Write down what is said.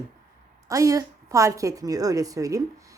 Ayı fark etmiyor, öyle söyleyeyim.